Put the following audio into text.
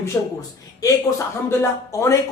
Revision course. এই course আলহামদুলিল্লাহ অনেক।